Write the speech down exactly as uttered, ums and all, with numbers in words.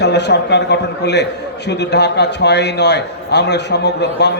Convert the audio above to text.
সরকার গঠন করলে শুধু ঢাকা ছয়ই নয়, আমরা সমগ্র বাংলা।